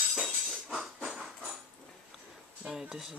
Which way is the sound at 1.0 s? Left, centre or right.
Centre.